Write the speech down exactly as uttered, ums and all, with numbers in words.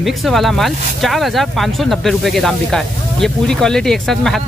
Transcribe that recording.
Mix वाला माल चार हज़ार पाँच सौ नब्बे रुपये के दाम बिका है। ये पूरी क्वालिटी एक साथ में हाथ।